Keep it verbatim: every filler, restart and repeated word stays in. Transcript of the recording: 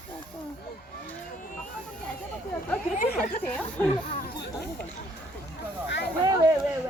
아, 그렇게 가도 돼요? 왜, 왜, 왜, 왜?